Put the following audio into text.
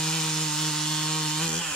(no speech)